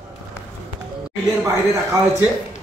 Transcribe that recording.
বিলের বাইরে রাখা হয়েছে।